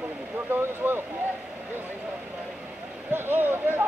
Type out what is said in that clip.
You're going as well? Yes. Yeah, oh, okay.